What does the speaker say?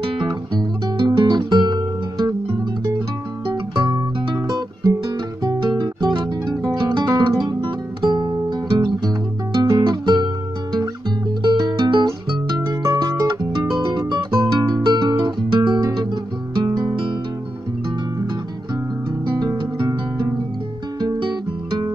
(no speech)